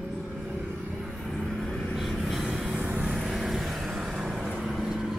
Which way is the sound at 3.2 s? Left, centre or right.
Centre.